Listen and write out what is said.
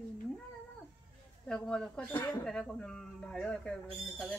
No, no, no. Pero como a los 4 días empecé con un mareo que en mi cabeza.